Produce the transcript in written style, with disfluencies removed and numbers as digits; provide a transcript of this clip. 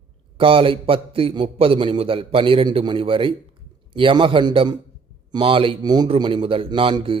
காலை 10:30 மணி முதல் 12 மணி வரை. யமகண்டம் மாலை 3 மணி முதல் 4.